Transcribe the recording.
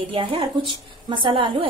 दिया है और कुछ मसाला आलू।